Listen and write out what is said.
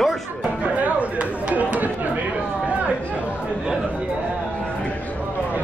Norsley.